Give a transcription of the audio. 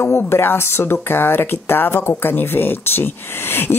O braço do cara que estava com o canivete. E